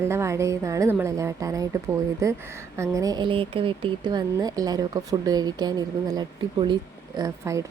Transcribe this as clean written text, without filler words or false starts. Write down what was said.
വാഴയിൽ നിന്നാണ് നമ്മൾ ഇല വെട്ടാനായിട്ട് പോയത്. അങ്ങനെ ഇലയൊക്കെ വെട്ടിയിട്ട് വന്ന് എല്ലാവരുമൊക്കെ ഫുഡ് കഴിക്കാനിരുന്നു. നല്ല അടിപൊളി ഫ്രൈഡ്.